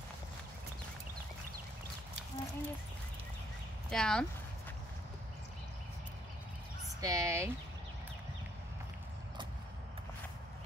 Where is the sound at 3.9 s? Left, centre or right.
Centre.